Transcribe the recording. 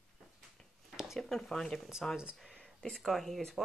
See if I can find different sizes. This guy here is